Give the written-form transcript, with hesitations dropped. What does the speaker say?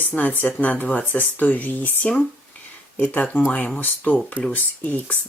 16 на 2 – це 108. І так, маємо 100 плюс х.